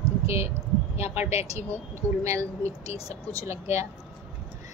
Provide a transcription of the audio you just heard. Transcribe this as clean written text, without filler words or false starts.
क्योंकि यहाँ पर बैठी हूँ, धूल मैल मिट्टी सब कुछ लग गया।